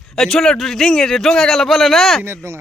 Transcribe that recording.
এই ছোট ডিঙে ডোঙা গেল বলে না? টিনের ডোঙা।